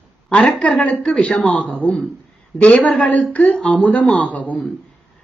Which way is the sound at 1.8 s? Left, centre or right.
Centre.